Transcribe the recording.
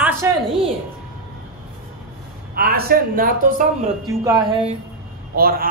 आशय नहीं है। आशय ना तो सब मृत्यु का है और।